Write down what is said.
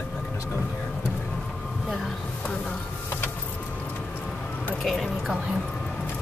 I can just go in here. Yeah, I know. Okay, let me call him.